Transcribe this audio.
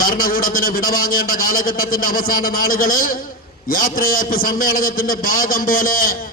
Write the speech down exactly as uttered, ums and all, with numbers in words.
ഭരണകൂടത്തിന് വിടവാങ്ങേണ്ട കാലഘട്ടത്തിന്റെ അവസാന നാളുകളിൽ യാത്രയയപ്പ് സമ്മേളനത്തിന്റെ ഭാഗം പോലെ.